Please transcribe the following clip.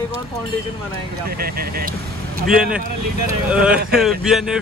एक और फाउंडेशन बनाएंगे। BNF।